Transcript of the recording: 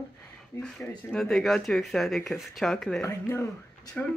These guys are No, they got too excited because chocolate. I know.